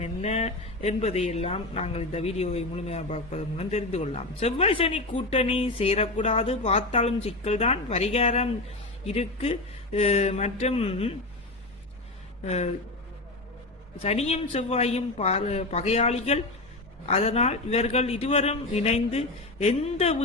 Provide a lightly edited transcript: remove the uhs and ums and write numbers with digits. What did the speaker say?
என்ன என்பதையெல்லாம் நாங்கள் இந்த வீடியோவை முழுமையாக பார்ப்பதன் மூலம் தெரிந்து கொள்ளலாம். செவ்வாய் சனி கூட்டணி சேரக்கூடாது, பார்த்தாலும் சிக்கல்தான், பரிகாரம் இருக்கு. மற்றும் சனியும் செவ்வாயும் பகையாளிகள். அதனால் இவர்கள் இருவரும் இணைந்து எந்த